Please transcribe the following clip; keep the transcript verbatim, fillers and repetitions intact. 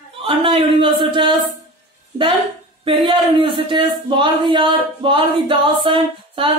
Anna Universities, then Periyar Universities, Bharathiyar, Bharathidasan.